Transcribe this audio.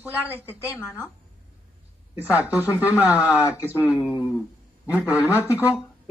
De este tema, ¿no? Exacto, es un tema que es muy problemático.